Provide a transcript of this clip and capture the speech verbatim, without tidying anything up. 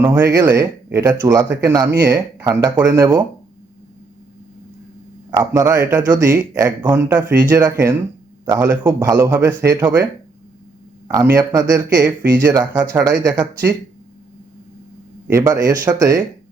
হয়ে গেলে এটা চুলা থেকে নামিয়ে ঠান্ডা করে নেব। আপনারা এটা যদি এক ঘন্টা ফ্রিজে রাখেন তাহলে খুব ভালোভাবে সেট হবে। আমি আপনাদেরকে ফ্রিজে রাখা ছাড়াই দেখাচ্ছি। এবার এর সাথে।